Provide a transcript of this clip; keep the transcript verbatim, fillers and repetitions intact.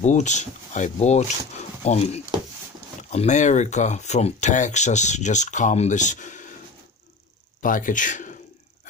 Boots I bought on America from Texas, just come this package.